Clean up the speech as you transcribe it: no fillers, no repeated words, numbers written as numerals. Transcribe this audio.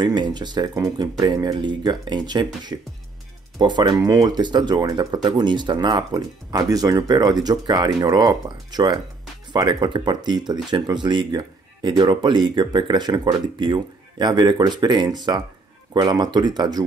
Il Manchester comunque in Premier League e in Championship. Può fare molte stagioni da protagonista al Napoli. Ha bisogno però di giocare in Europa, cioè fare qualche partita di Champions League e di Europa League per crescere ancora di più e avere quell'esperienza, quella maturità giusta.